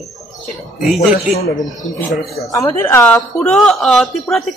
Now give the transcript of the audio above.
এই যে এবং কোন কোন জায়গা থেকে আসছে? আমাদের পুরো ত্রিপুরা থেকে।